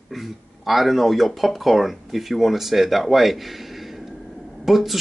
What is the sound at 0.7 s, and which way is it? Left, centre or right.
Speech, centre.